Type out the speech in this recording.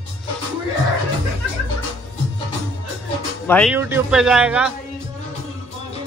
भाई यूट्यूब पे जाएगा।